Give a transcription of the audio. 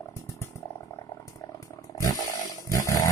(no speech)